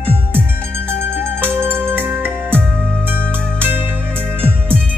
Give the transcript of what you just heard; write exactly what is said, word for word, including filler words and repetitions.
(no speech)